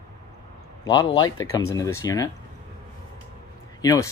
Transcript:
A lot of light that comes into this unit. You know, with